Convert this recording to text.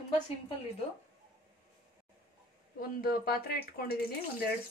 ತುಂಬ ಸಿಂಪಲ್ ಇದು. ಒಂದು ಪಾತ್ರೆ ಇಟ್ಕೊಂಡಿದ್ದೀನಿ, ಒಂದೆರಡು.